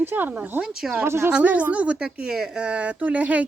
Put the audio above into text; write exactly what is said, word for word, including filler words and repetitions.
Гончарна. Ваша ж Гончарна, але ж основа. знову таки е, Толя Гей.